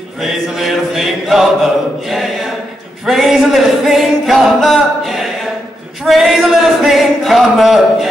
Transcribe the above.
Crazy little thing called love. Yeah, yeah. Crazy little thing called love. Yeah, yeah. Crazy little thing called love.